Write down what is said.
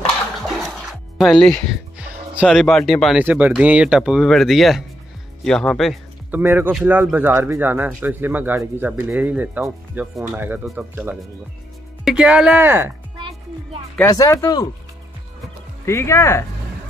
Finally सारी बाल्टियाँ पानी से भर दी हैं, ये टप भी भर दी है यहाँ पे। तो मेरे को फ़िलहाल बाज़ार भी जाना है, तो इसलिए मैं गाड़ी की चाबी ले ही लेता हूँ, जब फ़ोन आएगा तो तब चला जाऊँगा। क्या हाल है, कैसा है तू? ठीक है।